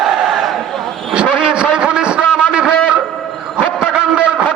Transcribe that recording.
শহীদ সাইফুল ইসলাম আলিফের হত্যাকাণ্ডের।